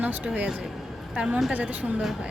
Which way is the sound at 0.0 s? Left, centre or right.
Right.